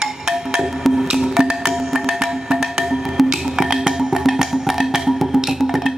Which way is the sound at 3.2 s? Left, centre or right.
Centre.